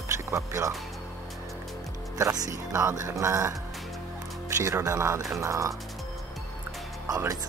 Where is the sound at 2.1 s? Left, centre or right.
Right.